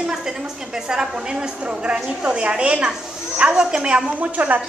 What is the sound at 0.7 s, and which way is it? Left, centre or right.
A woman's voice, centre.